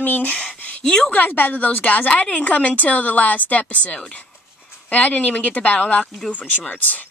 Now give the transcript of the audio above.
Mean, you guys battled those guys. I didn't come until the last episode. And I didn't even get to battle Dr. Doofenshmirtz.